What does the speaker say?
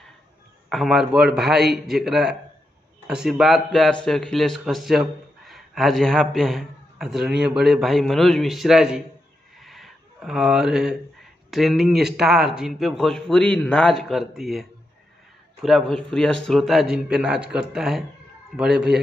हमार बड़ भाई जेकरा आशीर्वाद प्यार से अखिलेश कश्यप आज यहाँ पे हैं, आदरणीय बड़े भाई मनोज मिश्रा जी और ट्रेंडिंग स्टार जिन पे भोजपुरी नाच करती है, पूरा भोजपुरी श्रोता जिन पे नाच करता है, बड़े भैया।